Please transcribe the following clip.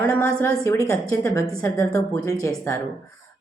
శ్రావణ మాసంలో శివుడికి అత్యంత భక్తి శ్రద్ధలతో పూజలు చేస్తారు.